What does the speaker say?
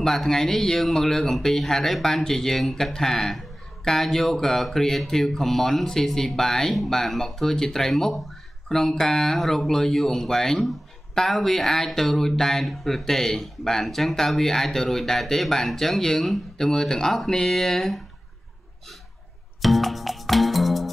បាទថ្ងៃនេះយើងមកលើកអំពីហេតុអីបានជាយើងគិតថាការយក Creative Commons CC BY បាទមកធ្វើជាត្រីមុខក្នុងការរកលុយយូរអង្វែងតើវាអាចទៅរួចដែរឬទេ? បាទអញ្ចឹងតើវាអាចទៅរួចដែរទេ? បាទអញ្ចឹងយើងទៅមើលទាំងអស់គ្នា។